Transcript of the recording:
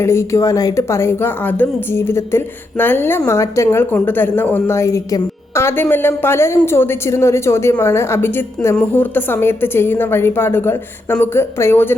തെളിയിക്കുവാനായിട്ട് പറയുക. അതും ജീവിതത്തിൽ നല്ല മാറ്റങ്ങൾ കൊണ്ടുതരുന്ന ഒന്നായിരിക്കും. ആദ്യമെല്ലാം പലരും ചോദിച്ചിരുന്ന ഒരു ചോദ്യമാണ്, അഭിജിത്ത് മുഹൂർത്ത സമയത്ത് ചെയ്യുന്ന വഴിപാടുകൾ നമുക്ക് പ്രയോജനം.